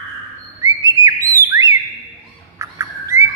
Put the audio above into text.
(no speech)